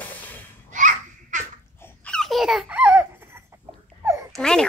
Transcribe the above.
Máy này.